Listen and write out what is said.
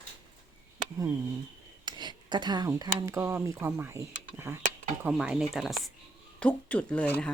คาถาของท่านก็มีความหมายนะคะ มีความหมายในแต่ละ ทุกจุดเลยนะคะ